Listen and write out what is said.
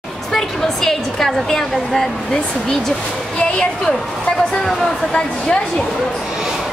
Espero que você aí de casa tenha gostado desse vídeo. E aí, Arthur, tá gostando da nossa tarde de hoje?